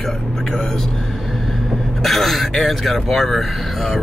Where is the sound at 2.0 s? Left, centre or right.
Centre.